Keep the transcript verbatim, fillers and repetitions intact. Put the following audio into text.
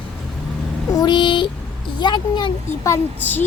우리 이 학년 이 반.